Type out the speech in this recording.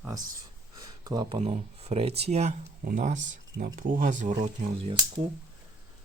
А з клапаном Фреція у нас напруга зворотнього зв'язку.